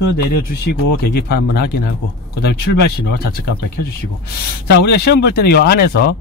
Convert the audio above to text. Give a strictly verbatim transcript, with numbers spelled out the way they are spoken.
내려주시고 계기판 한번 확인하고, 그 다음에 출발 신호 좌측 깜빡 켜주시고. 자, 우리가 시험 볼 때는 이 안에서.